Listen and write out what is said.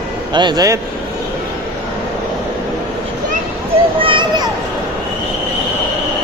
Ayo Zaid.